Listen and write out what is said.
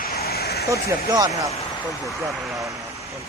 ต้นเสียบยอดนะครับ ต้นเสียบยอดของเรานะครับต้น